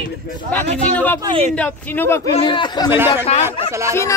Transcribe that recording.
Bakit sino ba pumindot? Sino ba pumindot ha? Sino?